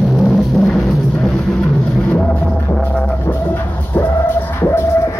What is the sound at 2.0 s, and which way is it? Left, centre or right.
Music, centre.